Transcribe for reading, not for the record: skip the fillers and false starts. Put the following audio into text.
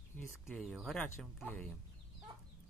І склеїв гарячим клеєм.